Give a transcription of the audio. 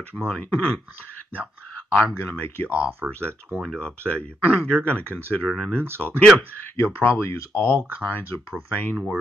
Money. Now, I'm going to make you offers that's going to upset you. You're going to consider it an insult. Yeah, you'll probably use all kinds of profane words.